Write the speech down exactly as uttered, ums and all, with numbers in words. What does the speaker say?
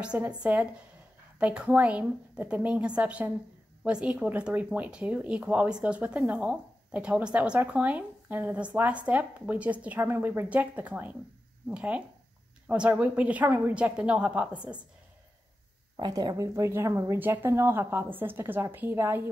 Sentence said they claim that the mean consumption was equal to three point two. Equal always goes with the null. They told us that was our claim. And in this last step, we just determined we reject the claim. Okay? Oh, sorry, we, we determined we reject the null hypothesis. Right there, we, we determined we reject the null hypothesis because our p-value